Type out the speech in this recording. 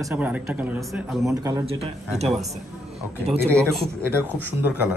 আবার আরেকটা কালার আছে, আলমন্ড কালার যেটা, এটাও আছে। এটা হচ্ছে এটা খুব সুন্দর কালার।